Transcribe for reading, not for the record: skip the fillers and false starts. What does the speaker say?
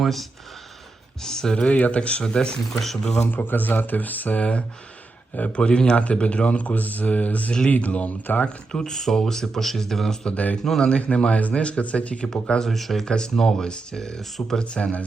Ось сири, я так швидесенько, щоб вам показати все, порівняти бедронку з Лідлом. Так? Тут соуси по 6,99. Ну, на них немає знижки, це тільки показує, що якась новость, супер ціна.